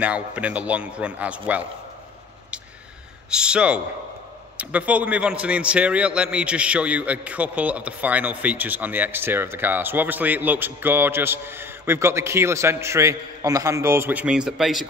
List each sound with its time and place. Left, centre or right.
0.0 s a man's voice: centre
3.3 s a man's voice: centre